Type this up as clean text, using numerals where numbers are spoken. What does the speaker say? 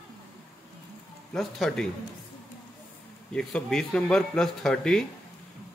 Plus 30, 120 number plus 30।